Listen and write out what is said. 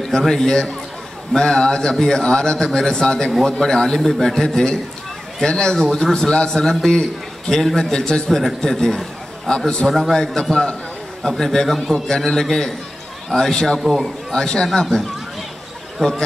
कर रही है। मैं आज अभी आ रहा था, मेरे साथ एक बहुत बड़े आलिम भी बैठे थे, कहने लगे हुज़ूर सल्लल्लाहु अलैहि वसल्लम भी खेल में दिलचस्पी रखते थे। आपने सुना होगा एक दफ़ा अपने बेगम को कहने लगे, आयशा को, आयशा ना पे तो।